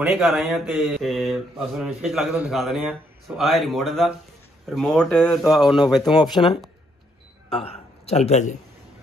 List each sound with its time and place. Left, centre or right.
0.0 s speech: centre
6.3 s a man's voice: centre